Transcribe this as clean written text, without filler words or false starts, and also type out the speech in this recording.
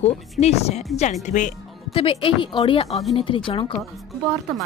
ନିଶ୍ଚୟ ଜାଣିଥିବେ। ତେବେ ଏହି ଓଡ଼ିଆ ଅଭିନେତ୍ରୀ ଜଣଙ୍କ ବର୍ତ୍ତମାନ।